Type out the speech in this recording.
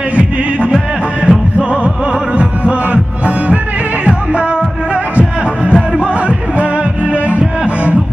Gitme doktor doktor. Beni.